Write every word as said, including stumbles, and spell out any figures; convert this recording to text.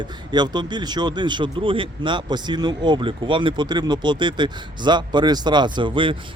І автомобіль, що один, що другий, на постійному обліку. Вам не потрібно платити за перереєстрацію. Ви